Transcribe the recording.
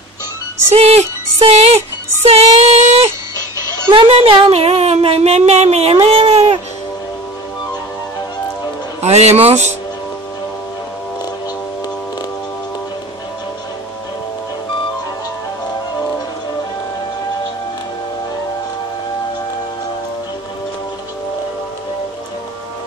Sí, sí, sí. Veremos.